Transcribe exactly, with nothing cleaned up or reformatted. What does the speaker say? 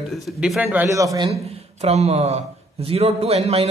Different values of n from uh, zero to n minus.